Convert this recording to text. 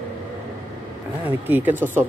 กรีดกันสดๆ